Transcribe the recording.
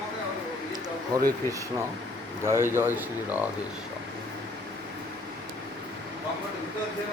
Hare Krishna, Joy Joy Shri Radhe Shyam.